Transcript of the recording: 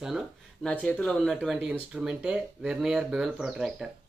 నా చేతిలో ఉన్నటువంటి ఇన్స్ట్రుమెంటే vernier bevel protractor.